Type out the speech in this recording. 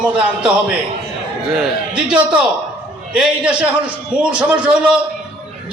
ক্ষমতা আনতে হবে। দ্বিতীয়ত, এই দেশে এখন মূল সমস্যা হলো।